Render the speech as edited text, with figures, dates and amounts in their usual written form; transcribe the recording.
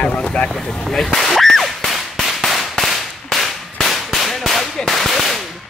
Runs back with a nice. Brandon, why you get scared?